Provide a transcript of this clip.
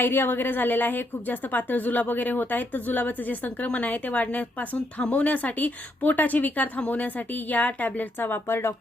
Diarrhoea वगैरे झालेला आहे, खूप जास्त पातळ जुलाब वगैरे होत आहेत, तर जुलाबाचं जे संक्रमण आहे ते वाढण्यापासून थांबवण्यासाठी, पोटाचे विकार थांबवण्यासाठी या टॅबलेटचा वापर.